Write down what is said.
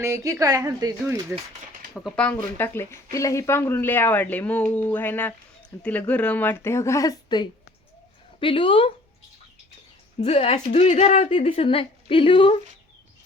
आणि की काळ्या हाणतंय धुळी जस. हो का, पांघरून टाकले तिला. ही पांघरून लय आवडले, मऊ आहे ना, आणि तिला गरम वाटतंय. हो का, हसतंय पिलू. अशी धुळी धरावती दिसत नाही पिलू.